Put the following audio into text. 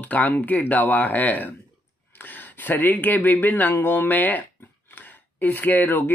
काम की दवा है। शरीर के विभिन्न अंगों में इसके रोगी।